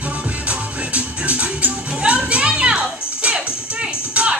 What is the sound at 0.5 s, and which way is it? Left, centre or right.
Music, right.